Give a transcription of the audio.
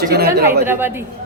Chicken Hyderabadi.